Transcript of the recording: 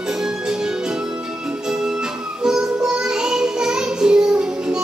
Hôm qua em tới trường.